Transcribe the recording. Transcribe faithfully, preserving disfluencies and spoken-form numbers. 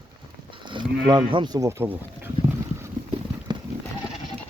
Bunların hamısı vota-votdur.